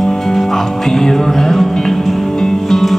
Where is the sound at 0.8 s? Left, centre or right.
Centre.